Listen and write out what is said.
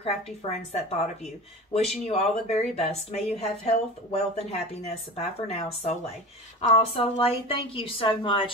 Crafty friends that thought of you. Wishing you all the very best. May you have health, wealth, and happiness. Bye for now, Solay. Oh, Solay, thank you so much.